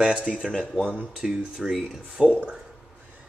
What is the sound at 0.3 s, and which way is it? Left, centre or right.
Speech, right.